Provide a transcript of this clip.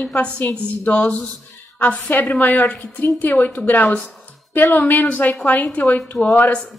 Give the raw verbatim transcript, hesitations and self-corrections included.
Em pacientes idosos, a febre maior que trinta e oito graus, pelo menos aí quarenta e oito horas.